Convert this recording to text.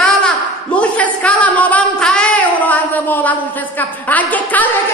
Scala, luce scala 90 euro arrivò la luce scala. Anche cane.